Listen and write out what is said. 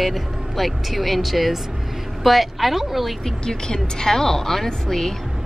Like 2 inches, but I don't really think you can tell, honestly.